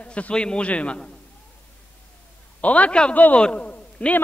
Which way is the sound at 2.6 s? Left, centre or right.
Left.